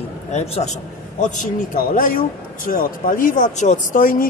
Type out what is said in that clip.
Przepraszam, od silnika oleju, czy od paliwa, czy od stojnika.